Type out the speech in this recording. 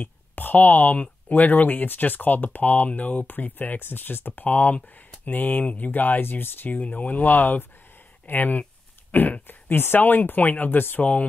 Palm. Literally, it's just called the Palm, no prefix. It's just the Palm name you guys used to know and love. And the selling point of this phone